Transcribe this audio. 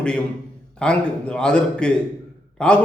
முடியும். அதற்கு ராகுல்.